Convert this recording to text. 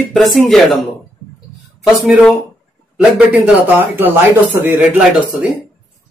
Pressing చేయడంలో first మీరు plug పెట్టిన తర్వాత ఇట్లా లైట్ వస్తుంది, రెడ్ లైట్ వస్తుంది.